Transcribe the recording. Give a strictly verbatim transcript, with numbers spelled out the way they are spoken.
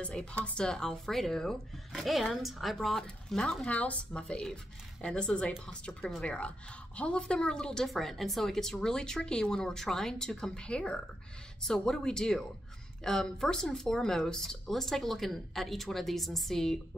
Is a pasta Alfredo, and I brought Mountain House, my fave, and this is a pasta Primavera. All of them are a little different, and so it gets really tricky when we're trying to compare. So what do we do? Um, first and foremost, let's take a look in, at each one of these and see